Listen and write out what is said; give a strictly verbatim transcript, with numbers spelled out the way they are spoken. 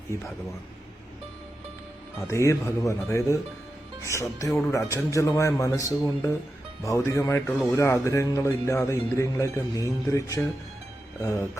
ഈ ഭഗവാൻ. അതേ ഭഗവാൻ, അതായത് ശ്രദ്ധയോടുകൂടി അചഞ്ചലമായ മനസ്സുകൊണ്ട് ഭൗതികമായിട്ടുള്ള ഒരു ആഗ്രഹങ്ങളും ഇല്ലാതെ ഇന്ദ്രിയങ്ങളെയൊക്കെ നിയന്ത്രിച്ച്.